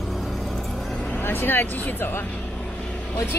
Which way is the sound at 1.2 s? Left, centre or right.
Left.